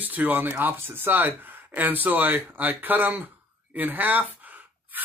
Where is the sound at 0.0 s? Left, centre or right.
Right.